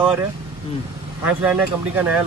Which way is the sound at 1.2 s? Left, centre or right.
Centre.